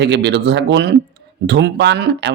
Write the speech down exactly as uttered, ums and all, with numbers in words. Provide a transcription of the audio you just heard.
থেকে বিরত থাকুন। ধূমপান।